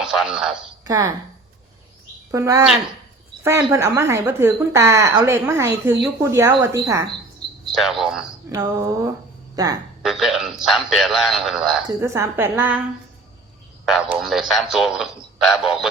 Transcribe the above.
ฝันครับ ค่ะ เพิ่นว่าแฟนเพิ่นเอามาให้บ่ถือคุณตาเอาเลขมาให้ถืออยู่ผู้เดียวว่าติค่ะ ครับผม โอ้จ้ะ คือเป็น38ล่างเพิ่นว่า ถือแต่38ล่าง ครับผมเลขสามตัวตาบอกบ่